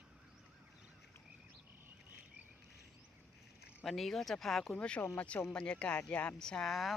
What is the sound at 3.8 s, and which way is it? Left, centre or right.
Speech, centre.